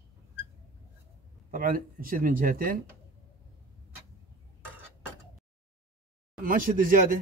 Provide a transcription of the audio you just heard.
طبعا نشد من جهتين، ما نشد زيادة.